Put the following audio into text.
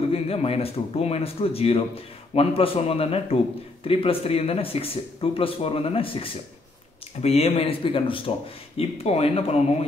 இருக்குது, இங்கே -2, 2 minus 2 0, 1 plus 1 வந்தோன்னே 2, 3 plus 3 வந்தோன்னே 6, 2 plus 4 வந்தோன்னே 6. இப்போ ஏ மைனஸ் பி கண்டுபிடிச்சிட்டோம். இப்போ என்ன பண்ணணும்?